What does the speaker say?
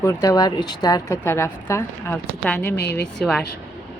Burada var, 3 de arka tarafta. 6 tane meyvesi var.